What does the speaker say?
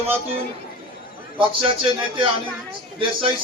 माध्यमातून पक्षाचे नेते अनिल देसाई.